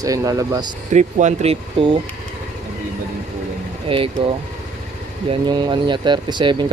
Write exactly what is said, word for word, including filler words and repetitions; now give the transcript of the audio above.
Ayun, lalabas. Trip one, trip two. Nag-iba din kulay niya. Eco. Yan yung ano niya, thirty-seven.